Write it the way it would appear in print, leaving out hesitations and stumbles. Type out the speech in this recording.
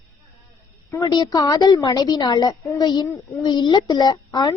உங்களுடைய காதல் மனைவினால உங்க இல்லத்துல